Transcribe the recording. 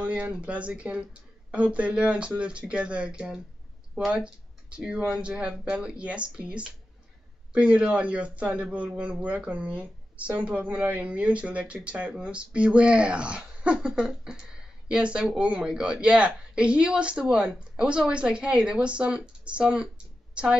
And Blaziken. I hope they learn to live together again. What? Do you want to have a battle? Yes, please. Bring it on, your Thunderbolt won't work on me. Some Pokemon are immune to electric type moves. Beware! Yes, oh my god. Yeah, he was the one. I was always like, hey, there was some type.